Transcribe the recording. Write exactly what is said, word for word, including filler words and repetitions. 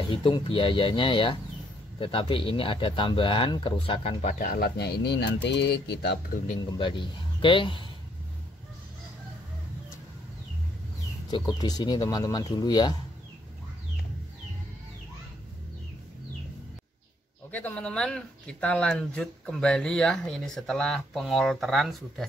Hitung biayanya ya. Tetapi ini ada tambahan kerusakan pada alatnya ini, nanti kita berunding kembali. Oke, cukup di sini teman-teman dulu ya. Oke teman-teman, kita lanjut kembali ya. Ini setelah pengolteran sudah.